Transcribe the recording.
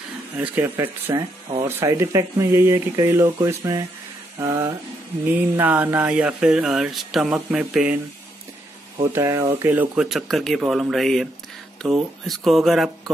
इसके इफेक्ट्स हैं। और साइड इफ़ेक्ट में यही है कि कई लोगों को इसमें नींद ना आना या फिर स्टमक में पेन होता है और कई लोगों को चक्कर की प्रॉब्लम रही है। तो इसको अगर आप